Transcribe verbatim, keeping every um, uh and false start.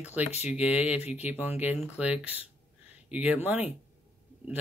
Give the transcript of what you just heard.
Clicks you get, if you keep on getting clicks, you get money.